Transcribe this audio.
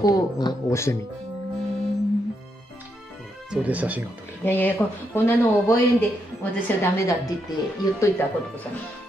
こう押してみ。それで写真が撮れる。いやいや、こんなの覚えんで私はダメだって言っといたことさんに。